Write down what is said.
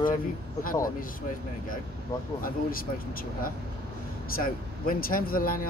So if you had let me just wait a minute ago, Right, go on. I've already spoken to her. So, when in terms of the lanyard.